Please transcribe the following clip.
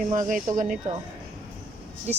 Yung mga ganito ganito.